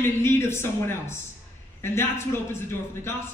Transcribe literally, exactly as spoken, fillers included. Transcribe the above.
In need of someone else. And that's what opens the door for the gospel.